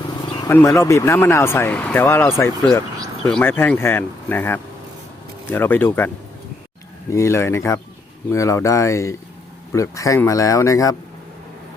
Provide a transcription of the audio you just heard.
มันเหมือนเราบีบน้ำมะนาวใส่ แต่ว่าเราใส่เปลือกไม้แพ่งแทนนะครับ เดี๋ยวเราไปดูกัน นี่เลยนะครับ เมื่อเราได้เปลือกแพ่งมาแล้วนะครับ